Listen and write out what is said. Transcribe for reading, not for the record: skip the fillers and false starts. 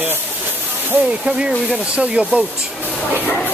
Hey, come here, we're going to sell you a boat.